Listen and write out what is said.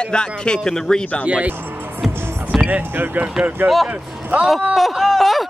That kick and the rebound. Yeah. Like, that's it. Go, go, go, go, go. Oh.